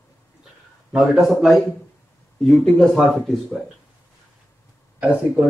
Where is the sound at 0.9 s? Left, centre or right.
Centre.